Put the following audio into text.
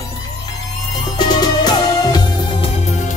(no speech)